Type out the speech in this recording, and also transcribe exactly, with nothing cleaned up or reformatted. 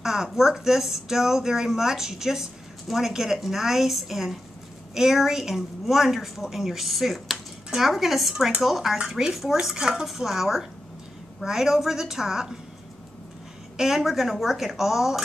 uh, work this dough very much. You just want to get it nice and airy and wonderful in your soup. Now we're gonna sprinkle our three-fourths cup of flour right over the top, and we're gonna work it all.